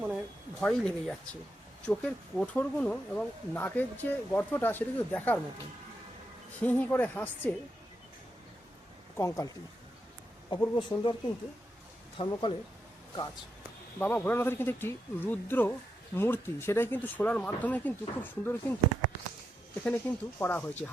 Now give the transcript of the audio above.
মানে ভয়ই লেগে যাচ্ছে। চোখের কোঠরগুলো এবং নাকের যে গর্তটা সেটা কিন্তু দেখার মতো। হি হি করে হাসছে কঙ্কালটি। অপূর্ব সুন্দর কিন্তু থার্মোকলের কাজ। বাবা ভোলানাথের কিন্তু একটি রুদ্র মূর্তি, সেটাই কিন্তু সোলার মাধ্যমে কিন্তু খুব সুন্দর কিন্তু এখানে কিন্তু করা হয়েছে।